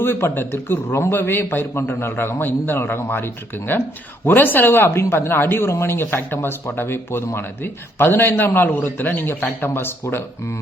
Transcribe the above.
பட்டத்திற்கு ரொம்பவே பயிர் பண்ற நெல் ரகமா இந்த நெல் ரகம் மாறிட்டு இருக்குங்க. உர செலவு அப்படின்னு பார்த்தீங்கன்னா அடி உரமா நீங்க ஃபேக்டம்பாஸ் போட்டாவே போதுமானது. 15ஆம் நாள் உரத்துல நீங்க ஃபேக்டம்பாஸ் கூட